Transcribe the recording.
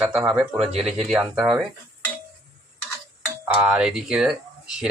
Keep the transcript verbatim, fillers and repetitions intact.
হবে, পুরো jelly jelly আনতে হবে। আর এদিকে।